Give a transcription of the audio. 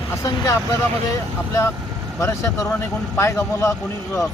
असंख्य अपघातामध्ये आपल्या बऱ्याचशा तरुणांनी कोणी पाय गमावला, कोणी.